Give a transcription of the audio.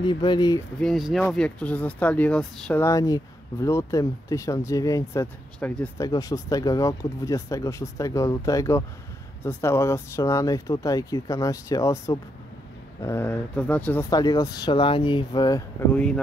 Byli więźniowie, którzy zostali rozstrzelani w lutym 1946 roku, 26 lutego. Zostało rozstrzelanych tutaj kilkanaście osób. To znaczy zostali rozstrzelani w ruinach.